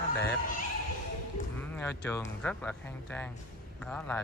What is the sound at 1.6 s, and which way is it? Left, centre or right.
Speech, centre.